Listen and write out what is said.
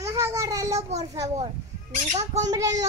Vamos a agarrarlo, por favor. Nunca compren.